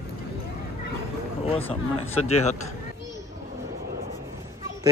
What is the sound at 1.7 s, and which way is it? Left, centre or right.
Speech, centre.